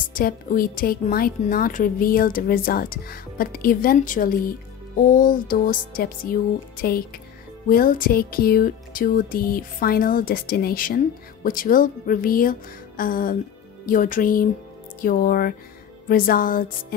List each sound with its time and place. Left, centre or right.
0.0 s a woman's voice: left